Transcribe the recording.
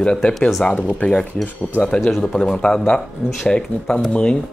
Ele é até pesado, vou pegar aqui, acho que vou precisar até de ajuda para levantar, dá um check no tamanho.